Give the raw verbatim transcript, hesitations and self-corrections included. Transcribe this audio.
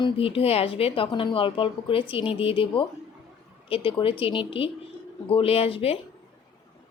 ভিট হয়ে আসবে তখন আমি অল্প অল্প করে চিনি দিয়ে দেব, এতে করে চিনিটি গলে আসবে।